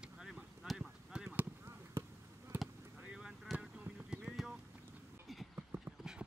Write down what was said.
Dale más, dale más, dale más. Ahora que voy a entrar en el último minuto y medio.